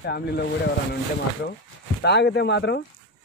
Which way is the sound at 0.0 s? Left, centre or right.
Left.